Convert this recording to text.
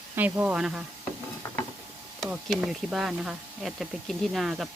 ให้พ่อนะคะ พ่อกินอยู่ที่บ้านนะคะ แอดจะไปกินที่นากับ